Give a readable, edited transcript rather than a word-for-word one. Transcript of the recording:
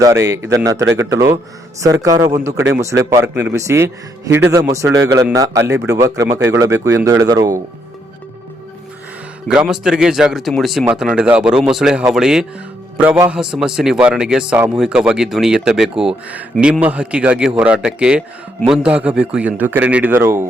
ಇದನ್ನ ತಡೆಗಟ್ಟಲು ಸರ್ಕಾರ ಒಂದು ಕಡೆ ಮೊಸಳೆ ಪಾರ್ಕ್ ನಿರ್ಮಿಸಿ ಹಿಡಿದ ಮೊಸಳೆಗಳನ್ನ ಅಲ್ಲೇ ಬಿಡುವ ಕ್ರಮ ಕೈಗೊಳ್ಳಬೇಕು ಎಂದು ಹೇಳಿದರು. ಗ್ರಾಮಸ್ಥರಿಗೆ ಜಾಗೃತಿ ಮೂಡಿಸಿ ಮಾತನಾಡಿದ ಅವರು, ಮೊಸಳೆ ಹಾವಳಿ, ಪ್ರವಾಹ ಸಮಸ್ಯೆ ನಿವಾರಣೆಗೆ ಸಾಮೂಹಿಕವಾಗಿ ಧ್ವನಿ ಎತ್ತಬೇಕು. ನಿಮ್ಮ ಹಕ್ಕಿಗಾಗಿ ಹೋರಾಟಕ್ಕೆ ಮುಂದಾಗಬೇಕು ಎಂದು ಕರೆ ನೀಡಿದರು.